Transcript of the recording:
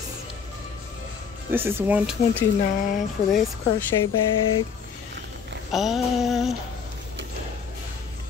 This is $129 for this crochet bag.